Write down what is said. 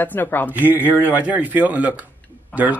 That's no problem. Here it is right there. You feel it, and look, there's.